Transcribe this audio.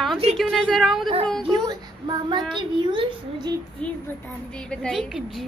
आराम से क्यों नजर आऊँ तुम लोगों को? मामा के व्यूअर्स, मुझे एक चीज बताना। जी बताइए।